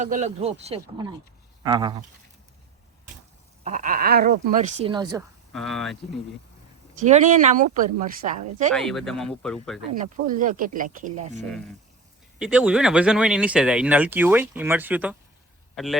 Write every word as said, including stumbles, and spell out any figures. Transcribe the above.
અલગ અલગ રોપ છે ઘણા. હા હા હા. આ આ- આ રોપ મરસીનો જો. હા, જીની જીની. ઝીણી નામ ઉપર મરસા આવે છે. હા, એ બધા આમ ઉપર ઉપર જાય. અને ફૂલ જો કેટલા ખીલા છે. હમ. એ તો એવું જ હોય ને, વજન હોય ને એ નીચે જાય, એને હલકી હોય એ મરસ્યું તો એટલે.